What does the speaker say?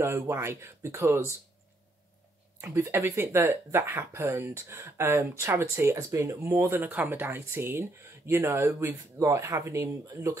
No way, because with everything that happened, Charity has been more than accommodating, you know, with like having him look